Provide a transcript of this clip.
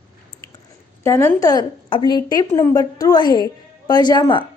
त्यानंतर आपली tip number 2 आहे पजामा.